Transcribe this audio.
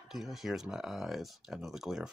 Here's my eyes. I know the glare.